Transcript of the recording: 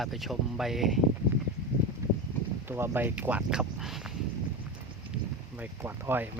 ไปชมใบ ตัวใบกวาดครับ ใบกวาดอ้อย